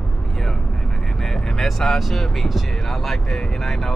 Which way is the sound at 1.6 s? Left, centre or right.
Centre.